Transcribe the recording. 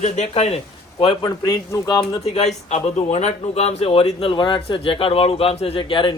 જે દેખાય ને, કોઈ પણ પ્રિન્ટનું કામ નથી ગાઈસ. આ બધું વણાટનું કામ છે, ઓરિજિનલ વણાટ છે, જેકાર્ડ વાળું કામ છે, જે ક્યારે.